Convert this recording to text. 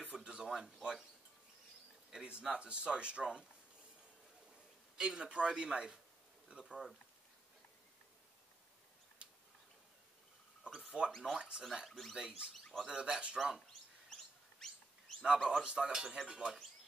Beautiful design, like, it is nuts, it's so strong. Even the probe he made. Look at the probe. I could fight knights and that with these. Like, they're that strong. No, but I just dug up some heavy, like,